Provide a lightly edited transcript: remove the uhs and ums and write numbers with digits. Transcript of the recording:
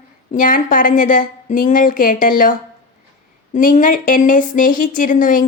ഞാൻ പറഞ്ഞത് നിങ്ങൾ കേട്ടല്ലോ. നിങ്ങൾ എന്നെ സ്നേഹിച്ചിരുന്നുവെങ്കിൽ.